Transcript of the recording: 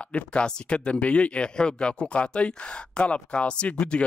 Dhibkaasi ka dambeeyey ee xoogga ku qaatay qalabkaasi guddiga.